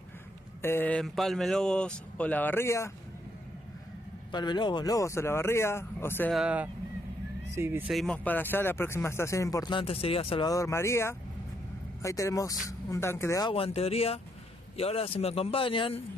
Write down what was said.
Empalme Lobos Olavarría. Empalme Lobos, Lobos Olavarría. O sea, si seguimos para allá, la próxima estación importante sería Salvador María. Ahí tenemos un tanque de agua en teoría. Y ahora, si me acompañan,